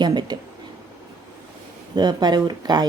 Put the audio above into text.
പറ്റും. ഇത് പരവൂർ കായൽ.